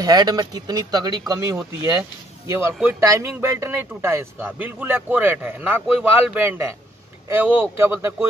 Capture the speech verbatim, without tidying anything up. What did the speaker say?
Head में कितनी तगड़ी कमी होती है। ये वाल कोई टाइमिंग बेल्ट नहीं टूटा है इसका, बिल्कुल एक्यूरेट है ना, कोई वाल बैंड है, ए वो क्या बोलते हैं, कोई।